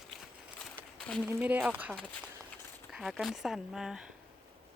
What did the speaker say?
วันนี้ไม่ได้เอาขากันสั่นมา